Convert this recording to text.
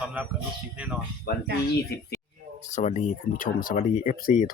ความลับกับลูกศิษย์แน่นอน วันที่ 24 สวัสดีคุณผู้ชม สวัสดี FC